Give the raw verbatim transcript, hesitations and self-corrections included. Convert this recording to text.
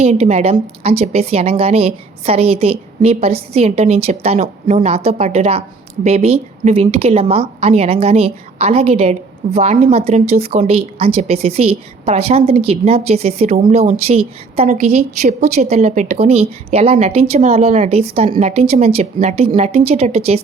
ఏంటి మేడం అని చెప్పేసి అనగానే, సరే అయితే నీ పరిస్థితి ఏంటో నేను చెప్తాను, నువ్వు నాతో పాటు రా బేబీ, నువ్వు ఇంటికి వెళ్ళమ్మా అని అనగానే, అలాగే డాడ్, వాణ్ణి మాత్రం చూసుకోండి అని చెప్పేసేసి ప్రశాంత్ని కిడ్నాప్ చేసేసి రూమ్లో ఉంచి తనకి చెప్పు చేతుల్లో పెట్టుకొని ఎలా నటించమనాలో నటిస్తా నటించమని చెప్ నటి నటించేటట్టు చేస్తా.